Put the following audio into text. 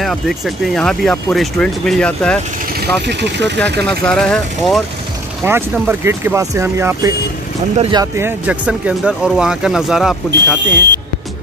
आप देख सकते हैं यहाँ भी आपको रेस्टोरेंट मिल जाता है। काफ़ी खूबसूरत यहाँ का नज़ारा है। और 5 नंबर गेट के बाद से हम यहाँ पे अंदर जाते हैं जंक्शन के अंदर और वहाँ का नज़ारा आपको दिखाते हैं।